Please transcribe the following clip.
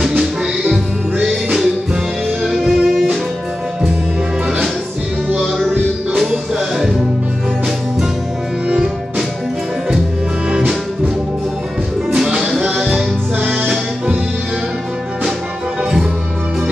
It ain't raining here, but I see water in those eyes. My nights are clear.